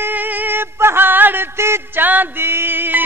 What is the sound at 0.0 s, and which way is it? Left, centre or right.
Music, right.